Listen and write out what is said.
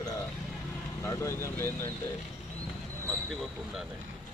ఇక్కడ నాటు వైద్యంలో ఏంటంటే మత్తు ఇవ్వకుండానే.